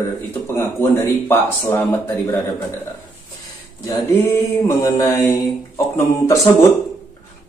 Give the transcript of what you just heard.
Itu pengakuan dari Pak Slamet tadi, brother-brother. Jadi mengenai oknum tersebut,